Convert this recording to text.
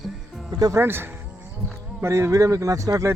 Okay friends, మరి ఈ video మీకు నచ్చినట్లయితే.